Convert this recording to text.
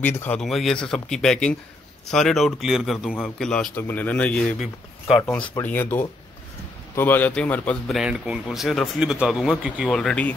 भी दिखा दूंगा, ये सबकी पैकिंग, सारे डाउट क्लियर कर दूंगा आपके, लास्ट तक बने रहना। ये भी कार्टून्स पड़ी हैं दो। तो अब आ जाते हैं हमारे पास ब्रांड कौन कौन से, रफली बता दूंगा क्योंकि ऑलरेडी।